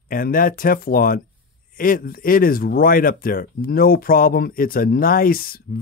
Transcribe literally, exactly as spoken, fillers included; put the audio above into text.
And that Teflon, it, it is right up there. No problem. It's a nice,